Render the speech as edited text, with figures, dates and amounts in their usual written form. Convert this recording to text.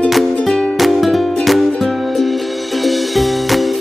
(no speech)